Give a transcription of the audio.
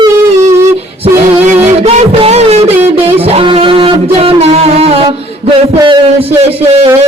সে গোসল দেবে সব জনা গোসল শেষে।